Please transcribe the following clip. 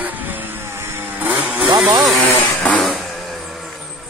Tá bom.